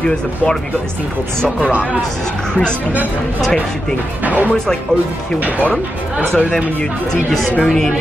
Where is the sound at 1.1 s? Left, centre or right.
Right.